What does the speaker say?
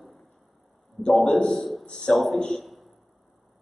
Dobbers, selfish.